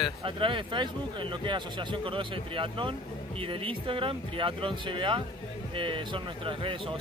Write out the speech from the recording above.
A través de Facebook, en lo que es Asociación Cordobesa de Triatlón, y del Instagram, Triatlón CBA, son nuestras redes sociales.